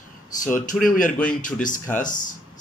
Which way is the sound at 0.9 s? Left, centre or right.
Left.